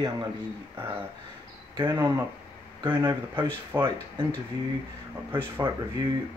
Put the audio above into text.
I'm going to be going over the post-fight interview, or post-fight review